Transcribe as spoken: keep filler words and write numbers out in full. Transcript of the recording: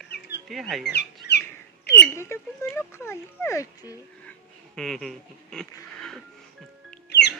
ଟିକେ ହାଇ ମାରୁଛି। ଖାଲି ଅଛି। ହୁଁ ହୁଁ।